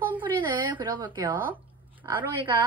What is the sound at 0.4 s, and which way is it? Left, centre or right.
Speech, centre.